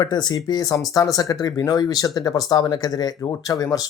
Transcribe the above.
CPI സംസ്ഥാന secretary Binoy വിശ്വത്തിന്റെ പ്രസ്താവനക്കെതിരെ രൂക്ഷ വിമർശനം.